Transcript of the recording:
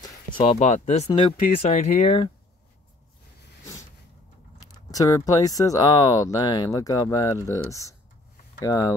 So I bought this new piece right here to replace this. Oh dang, look how bad it is.